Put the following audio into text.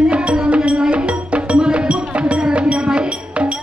Dalam yang lain merebut secara tidak baik.